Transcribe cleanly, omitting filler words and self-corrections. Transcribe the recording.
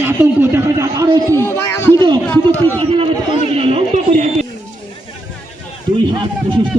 আতঙ্ক। দেখা যাক আরো একটি সুযোগ, সুযোগটি কাজে লাগাতে পারবে কিনা। লম্বা করে দুই হাত প্রশস্ত।